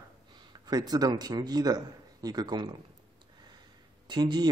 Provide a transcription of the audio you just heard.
会自动停机的一个功能。停机。